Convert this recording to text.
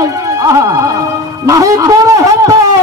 नाही করে হেতে।